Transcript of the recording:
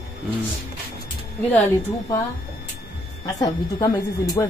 Vile walitupa. Sasa vitu kama hizi zilikuwa.